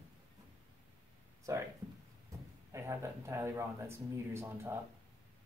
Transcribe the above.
Sorry, I have that entirely wrong. That's meters on top.